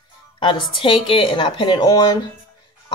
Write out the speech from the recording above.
I just take it and I pin it on.